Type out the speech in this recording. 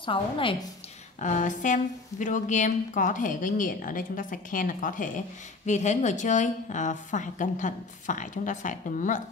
6 này, xem video game có thể gây nghiện. Ở đây chúng ta sẽ can là có thể. Vì thế người chơi phải cẩn thận, phải chúng ta xài từ must.